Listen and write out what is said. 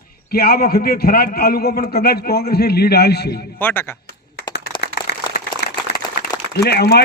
કે આ વખતે થરાદ તાલુકો પણ કદાચ કોંગ્રેસને લીડ આવશે. 100%. એટલે અમારી.